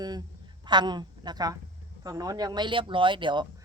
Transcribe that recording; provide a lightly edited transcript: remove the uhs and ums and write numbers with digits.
พังนะคะ ฝั่งโน้นยังไม่เรียบร้อยเดี๋ยว